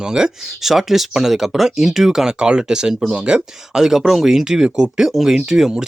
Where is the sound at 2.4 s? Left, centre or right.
Right.